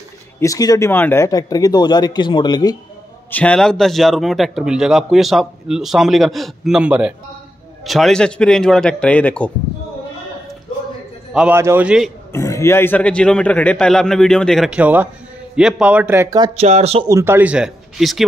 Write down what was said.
इसकी जो डिमांड है ट्रैक्टर की 2021 मॉडल की 6,10,000 रुपये में ट्रैक्टर मिल जाएगा आपको। ये शामली का नंबर है, 46 HP range वाला ट्रैक्टर है ये देखो। अब आ जाओ जी, ये आईसर के 0 मीटर खड़े, पहले आपने वीडियो में देख रखा होगा। ये पावर ट्रैक का 439 है। इसकी।